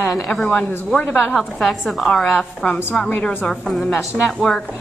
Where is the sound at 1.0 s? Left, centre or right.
Centre.